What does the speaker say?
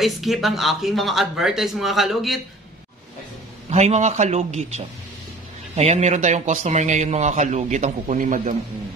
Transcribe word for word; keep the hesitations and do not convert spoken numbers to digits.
Skip ang aking mga advertise, mga kalugit. Hi mga kalugit. Ayan, meron tayong customer ngayon, mga kalugit. Ang kuko ni Madam.